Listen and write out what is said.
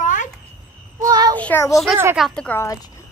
Well, sure, we'll go check out the garage.